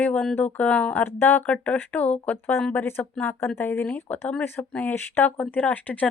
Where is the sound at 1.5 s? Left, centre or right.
Left.